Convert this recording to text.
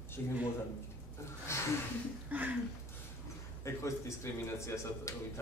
შეგნებულად არ მიქნი. ეგ ხო ის დისკრიმინაციასაც.